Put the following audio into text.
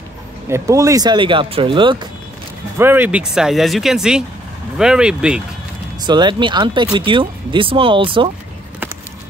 A police helicopter, look, very big size, as you can see, very big. So let me unpack with you this one also.